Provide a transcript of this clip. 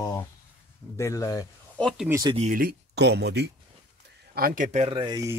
Ottimi sedili, comodi, anche per i